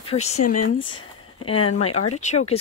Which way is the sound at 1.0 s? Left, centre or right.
Left.